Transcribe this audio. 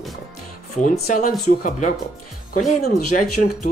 Funkcja łańcucha bloków. Kolejną rzeczą,